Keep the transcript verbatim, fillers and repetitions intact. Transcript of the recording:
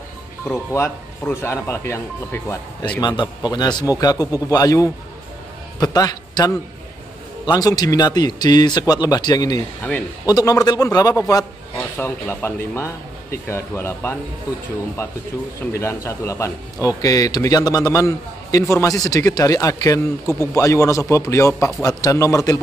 Kru kuat, perusahaan apalagi yang lebih kuat. Yes, mantap. Pokoknya semoga Kupu-Kupu Ayu betah dan langsung diminati di skuad Lembah Dieng ini. Amin. Untuk nomor telepon berapa, Pak Fuad? nol delapan lima tiga dua delapan tujuh empat tujuh sembilan satu delapan. Oke, demikian teman-teman informasi sedikit dari agen Kupu-Kupu Ayu Wonosobo, beliau Pak Fuad, dan nomor telepon.